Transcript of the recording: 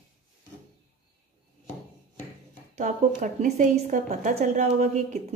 तो आपको कटने से ही इसका पता चल रहा होगा कि कितनी।